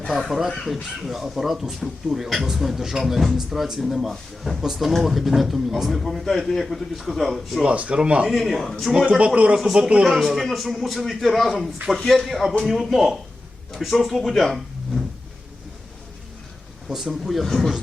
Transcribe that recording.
Та апарату в структурі обласної державної адміністрації нема. Постанова Кабінету міністрів. А ви пам'ятаєте, як ви тоді сказали? Будь ласка, Роман. Ні. Чому Ну, я так кубатура говорю? Тому що Слободян кубатурою, але- скинув, що мусили йти разом в пакеті або ні одного. Пішов Слободян. По Семку я також.